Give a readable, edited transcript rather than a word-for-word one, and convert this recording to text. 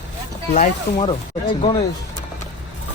Light তো মারো। গণেশ।